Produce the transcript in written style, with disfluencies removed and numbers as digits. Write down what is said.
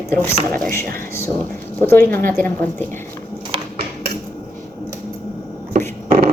Rose talaga siya. So, putulin lang natin ng konti.